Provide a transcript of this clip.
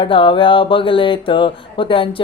डाव्या बगलेत, हो त्यांच्या.